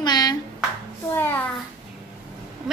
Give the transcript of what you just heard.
吗？对啊。